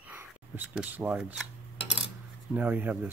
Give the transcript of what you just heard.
This just slides. Now you have this.